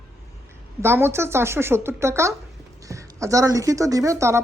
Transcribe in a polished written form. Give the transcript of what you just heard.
দাম হচ্ছে 470 টাকা। আর যারা লিখিত দিবে তারা